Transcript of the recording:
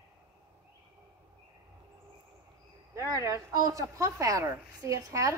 There it is. Oh, it's a puff adder. See its head?